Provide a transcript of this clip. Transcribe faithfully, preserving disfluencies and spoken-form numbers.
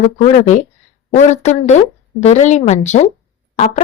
அது கூடவே ஒரு துண்டு விரலி மஞ்சள், அப்புறம்.